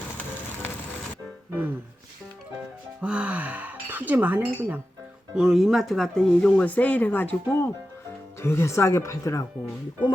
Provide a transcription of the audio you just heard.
와, 푸짐하네 그냥. 오늘 이마트 갔더니 이런 거 세일해가지고 되게 싸게 팔더라고. 꼬마.